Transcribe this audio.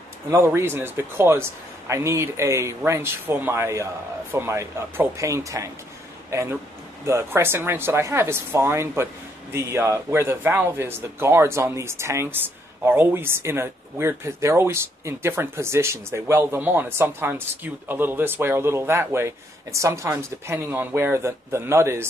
Another reason is because I need a wrench for my propane tank, and the crescent wrench that I have is fine, but the where the valve is, the guards on these tanks are always in a weird, they're always in different positions. They weld them on, and sometimes skewed a little this way or a little that way, and sometimes depending on where the nut is,